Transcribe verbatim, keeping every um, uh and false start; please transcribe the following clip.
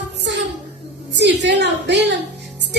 Tsara, tsy ivelambelany, tsy.